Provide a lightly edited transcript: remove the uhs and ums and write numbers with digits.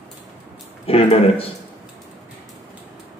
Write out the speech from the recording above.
2 minutes.